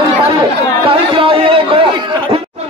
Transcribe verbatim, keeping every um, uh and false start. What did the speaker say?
କାହିଁକି ନା ଏକ।